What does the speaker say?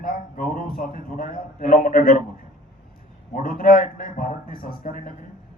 ગૌરવ સાથે જોડાયા તેનો મને ગર્વ છે. વડોદરા એટલે ભારતની સંસ્કારી નગરી.